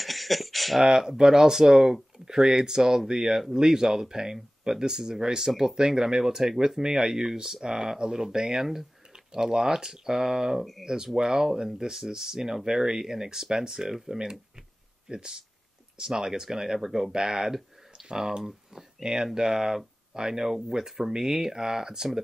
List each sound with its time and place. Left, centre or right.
0.0 s a sound: centre
0.8 s speech: centre
10.6 s speech: centre
11.1 s speech: centre
15.0 s speech: right